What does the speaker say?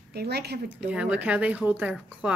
They like have a door. Yeah, look how they hold their claw.